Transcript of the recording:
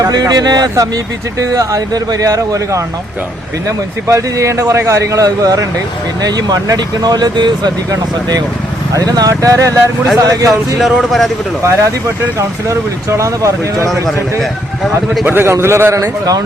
WDനെ സമീപിച്ചിട്ട് അതിന്റെ ഒരു പരിഹാരം പോലെ കാണണം. പിന്നെ മുനിസിപ്പാലിറ്റി ചെയ്യേണ്ട കുറെ കാര്യങ്ങൾ അത് വേറെ ഉണ്ട്. പിന്നെ ഈ മണ്ണടിക്കണോലെ ഇത് ശ്രദ്ധിക്കണം പ്രത്യേകം. അതിന് നാട്ടുകാരെ എല്ലാവരും കൂടി സഹകരിച്ച് കൗൺസിലറോട് പരാതിപ്പെട്ടുള്ളൂ. പരാതിപ്പെട്ട് കൗൺസിലർ വിളിച്ചോളാന്ന് പറഞ്ഞു. വിളിച്ചിട്ട് ഇവിടുത്തെ കൗൺസിലർ ആരാണ്?